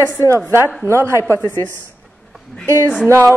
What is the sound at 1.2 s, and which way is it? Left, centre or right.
Speech, left.